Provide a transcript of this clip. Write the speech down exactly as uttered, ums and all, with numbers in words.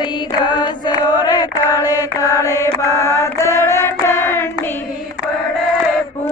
घास और काले काले बादल ठंडी पड़े।